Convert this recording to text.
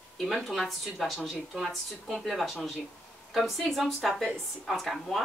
Et même ton attitude va changer. Ton attitude complète va changer. Comme si, exemple, tu t'appelles, en tout cas, moi,